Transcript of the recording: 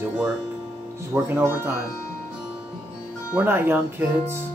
At work. She's working overtime. We're not young kids.